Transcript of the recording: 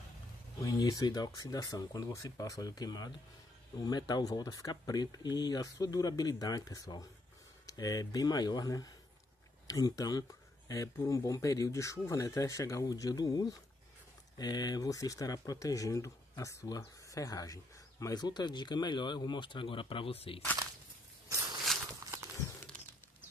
O início da oxidação. Quando você passa óleo queimado, o metal volta a ficar preto e a sua durabilidade, pessoal, é bem maior, né? Então, por um bom período de chuva, né, até chegar o dia do uso, você estará protegendo a sua ferragem. Mas outra dica melhor eu vou mostrar agora para vocês.